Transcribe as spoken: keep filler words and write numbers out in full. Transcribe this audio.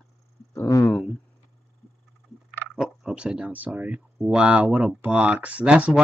Boom. Oh, upside down, sorry. Wow, what a box. That's why.